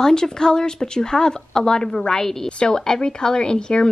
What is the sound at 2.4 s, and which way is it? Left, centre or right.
Speech, left.